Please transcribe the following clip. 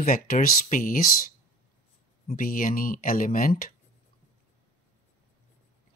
Vector space be any element.